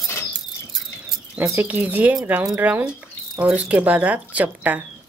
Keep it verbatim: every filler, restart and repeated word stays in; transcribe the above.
ऐसे कीजिए round round, और उसके बाद आप चपटा।